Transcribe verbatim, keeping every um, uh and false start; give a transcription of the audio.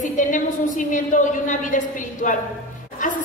Si tenemos un cimiento y una vida espiritual. Hace